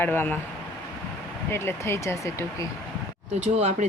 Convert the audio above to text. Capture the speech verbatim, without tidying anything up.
વાળવામાં, એટલે થઈ જશે ટૂંકી. તો જો આપણે.